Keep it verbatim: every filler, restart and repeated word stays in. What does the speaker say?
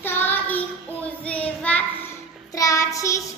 Kto ich używa, traci.